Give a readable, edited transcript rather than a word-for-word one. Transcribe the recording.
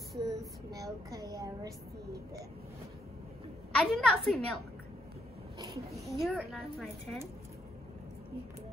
This is milk I ever seen. I did not say milk. That's my turn.